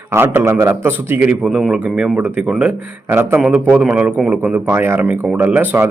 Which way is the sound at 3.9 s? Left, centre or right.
Right.